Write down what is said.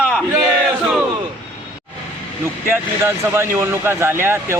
नुकत्याच विधानसभा निवडणुका झाल्या.